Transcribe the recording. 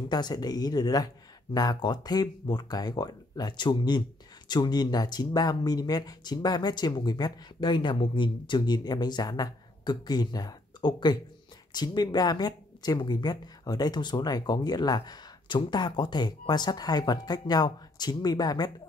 Chúng ta sẽ để ý được đây là có thêm một cái gọi là trường nhìn. Trường nhìn là 93 mm, 93 m trên 1000 m. Đây là 1000 trường nhìn em đánh giá là cực kỳ là ok. 93 m trên 1000 m. Ở đây thông số này có nghĩa là chúng ta có thể quan sát hai vật cách nhau 93 m.